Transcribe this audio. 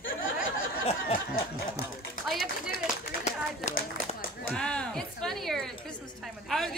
All you have to do is 3 times. Wow. It's funnier at Christmas time with the I was